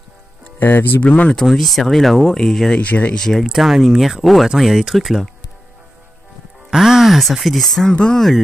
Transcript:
Visiblement, le tournevis servait là-haut et j'ai éteint la lumière. Oh, attends, il y a des trucs là. Ah, ça fait des symboles.